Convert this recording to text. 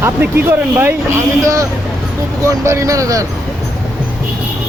আপনি কি করেন ভাই? আমি তো কোম্পানি ম্যানেজার।